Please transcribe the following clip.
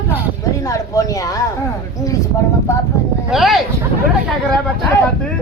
வெளிநாடு போனியா? இங்கிலீஷ் படமா பாப்பேன். ஏய், என்ன கேக்குற மச்சானை பார்த்து?